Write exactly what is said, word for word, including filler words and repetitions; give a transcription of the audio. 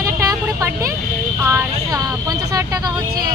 হাজার টাকা করে পার ডে, আর পঞ্চাশ হাজার টাকা হচ্ছে।